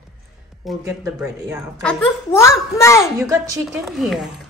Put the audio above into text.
We'll get the bread. Yeah, okay. I just want me. You got chicken here.